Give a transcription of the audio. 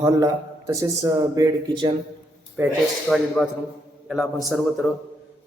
हॉलला तसेच bed, kitchen, passages, toilet, bathroom याला आपण सर्वत्र.